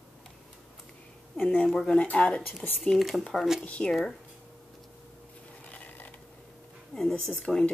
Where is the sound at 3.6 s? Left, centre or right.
Left.